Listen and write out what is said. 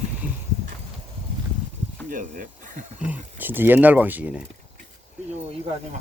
신기하세요? 진짜 옛날 방식이네. 이거 아니면.